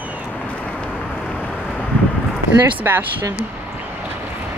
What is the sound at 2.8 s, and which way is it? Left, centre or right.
Speech, right.